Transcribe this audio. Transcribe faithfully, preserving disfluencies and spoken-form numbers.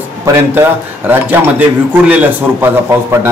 पर्यंत राज्यामध्ये विखुरलेल्या स्वरूपाचा पाऊस पडणार.